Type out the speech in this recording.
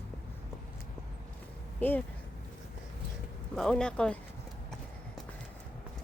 Here. Mauna ko.